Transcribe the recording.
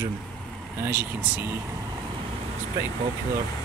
As you can see, it's pretty popular.